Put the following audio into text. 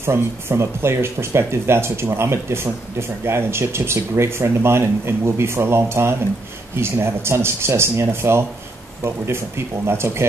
From a player's perspective, that's what you want. I'm a different guy than Chip. Chip's a great friend of mine and will be for a long time, and he's going to have a ton of success in the NFL, but we're different people, and that's okay.